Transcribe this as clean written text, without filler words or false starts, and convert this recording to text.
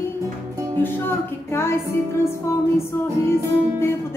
E o choro que cai se transforma em sorriso um tempo.